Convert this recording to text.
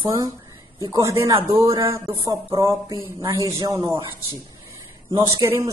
FAM e coordenadora do FOPROP na região norte. Nós queremos